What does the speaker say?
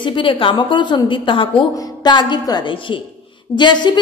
ଜେସିବିରେ କାମ କରୁଛନ୍ତି ତାହାକୁ ତାଗିଦ କରାଯାଇଛି। ଜେସିବି।